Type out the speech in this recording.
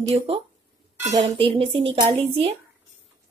बूंदियों को गरम तेल में से निकाल लीजिए।